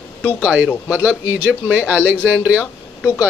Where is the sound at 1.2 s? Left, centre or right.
Right.